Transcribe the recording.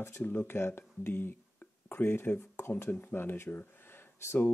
To look at the Creative Content Manager. So